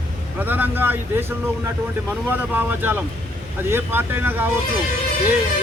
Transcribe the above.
ప్రధానంగా ఈ దేశంలో ఉన్నటువంటి మనువాద భావజాలం, అది ఏ పార్టీ అయినా కావచ్చు, ఏ